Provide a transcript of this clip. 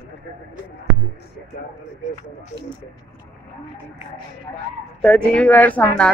तो जी व्यूअर्स, हम।